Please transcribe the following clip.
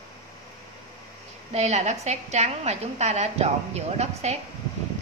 Đây là đất sét trắng mà chúng ta đã trộn giữa đất sét.